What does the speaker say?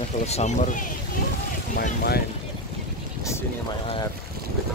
Kalau summer main-main di sini, main air.